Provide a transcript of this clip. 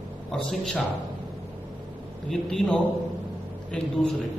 और शिक्षा, ये तीनों एक दूसरे के।